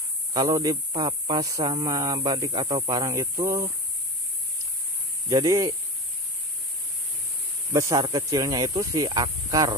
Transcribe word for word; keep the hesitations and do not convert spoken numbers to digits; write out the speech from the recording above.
Kalau dipapas sama badik atau parang itu, jadi besar kecilnya itu si akar.